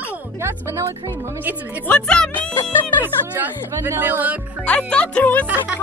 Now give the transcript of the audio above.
Yeah, it's vanilla cream. Let me see. What's that mean? It's just vanilla cream. I thought there was a